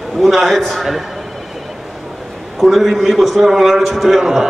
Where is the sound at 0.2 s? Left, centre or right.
Centre.